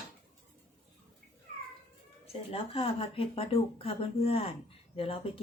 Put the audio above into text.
เสร็จแล้วค่ะผัดเผ็ดปลาดุกค่ะเพื่อนๆ เดี๋ยวเราไปกิน